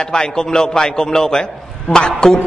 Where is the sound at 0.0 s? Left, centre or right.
Centre.